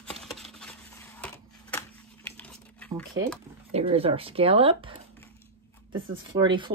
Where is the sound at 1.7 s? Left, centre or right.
Centre.